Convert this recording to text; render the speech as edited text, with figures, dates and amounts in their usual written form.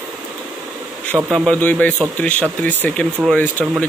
Shop number 2/36 37, second floor, Eastern Mallika.